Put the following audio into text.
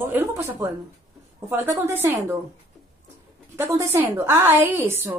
Eu não vou passar pano. Vou falar o que tá acontecendo. O que tá acontecendo? Ah, é isso.